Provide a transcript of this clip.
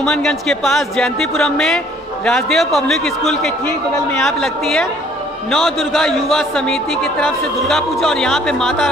धूमनगंज के पास जयंतीपुरम में Rajdev public school के ठीक बगल में यहाँ पे लगती है नौ दुर्गा युवा समिति की तरफ से दुर्गा पूजा। और यहाँ पे माता